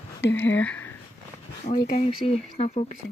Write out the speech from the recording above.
Their hair. Oh, you can't even see. It's not focusing.